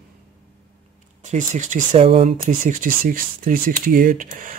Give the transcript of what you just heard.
367, 366, 368.